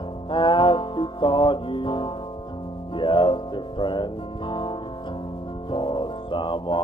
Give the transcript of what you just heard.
Has to call you just a friend for someone.